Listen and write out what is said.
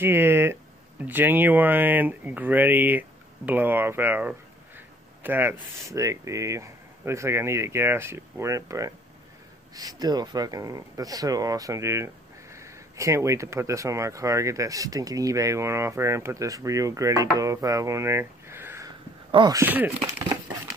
Shit. Genuine Greddy blow-off valve. That's sick, dude. Looks like I need a gasket for it, but still fucking, that's so awesome, dude. Can't wait to put this on my car. Get that stinking eBay one off there and put this real Greddy blow-off valve on there. Oh, shit.